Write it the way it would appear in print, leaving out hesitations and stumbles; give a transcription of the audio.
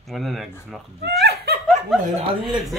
وأنا نعكس ما قديتش. والله العظيم الا.